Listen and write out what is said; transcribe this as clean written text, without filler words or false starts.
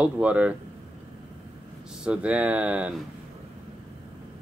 Water, so then.